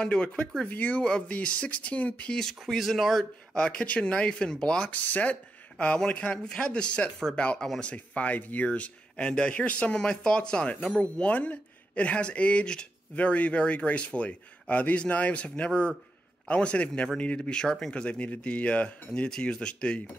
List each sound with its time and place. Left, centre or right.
0.0 s speech: centre
1.0 s speech: centre
2.6 s speech: centre
3.5 s speech: centre